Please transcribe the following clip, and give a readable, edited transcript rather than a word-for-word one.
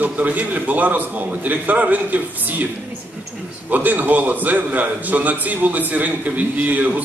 Торгівлі була розмова. Директора ринків всі в один голос заявляють, що на цій вулиці Ринковій і